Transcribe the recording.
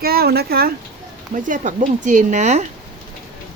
แก้วนะคะ ไม่ใช่ผักบุ้งจีนนะ